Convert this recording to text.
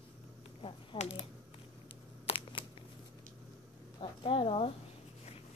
How do you cut that off?